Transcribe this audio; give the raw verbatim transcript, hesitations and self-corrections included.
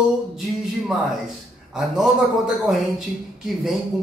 Digimais, a nova conta corrente que vem com